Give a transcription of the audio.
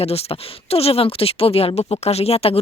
Dziadostwa. To, że wam ktoś powie albo pokaże, ja tak.